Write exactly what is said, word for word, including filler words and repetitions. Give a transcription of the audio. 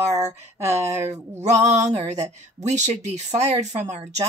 uh, wrong or that we should be fired from our job.